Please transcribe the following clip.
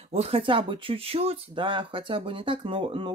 Вот хотя бы чуть-чуть, да, хотя бы не так, но